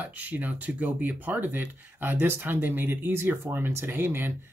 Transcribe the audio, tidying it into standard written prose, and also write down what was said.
you know, to go be a part of it. This time they made it easier for him and said, hey, man,